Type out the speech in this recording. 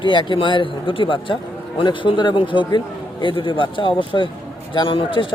একই মায়ের দুটি বাচ্চা, অনেক সুন্দর এবং শৌখিন এই দুটি বাচ্চা। অবশ্যই জানানোর চেষ্টা।